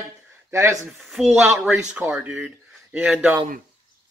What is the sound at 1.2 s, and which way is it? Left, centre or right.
Speech, centre.